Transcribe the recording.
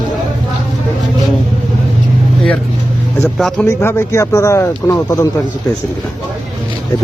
তো এই আর কি। আচ্ছা, প্রাথমিকভাবে কি আপনারা কোনো তদন্ত কিছু পেয়েছেন কিনা?